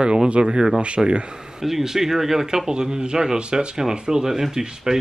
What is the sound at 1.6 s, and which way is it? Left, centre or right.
Speech, centre.